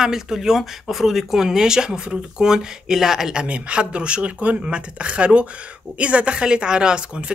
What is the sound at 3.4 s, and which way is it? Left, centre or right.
Speech, right.